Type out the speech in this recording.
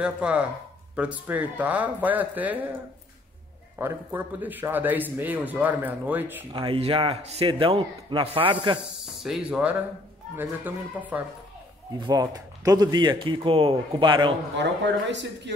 Pra despertar, vai até a hora que o corpo deixar, 10:30, 11 horas, meia-noite. Aí já cedão na fábrica. 6 horas, nós já estamos indo pra fábrica. E volta. Todo dia aqui com o Barão. O Barão acorda mais cedo que eu.